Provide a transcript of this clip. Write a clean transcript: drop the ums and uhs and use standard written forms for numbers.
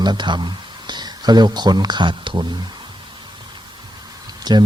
ธรรม เขาเรียกคนขาดทุน ใช่